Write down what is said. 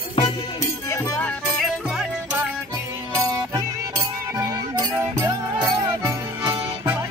Не плачь, не плачь по мне.